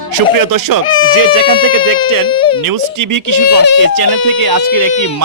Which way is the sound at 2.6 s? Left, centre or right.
Right.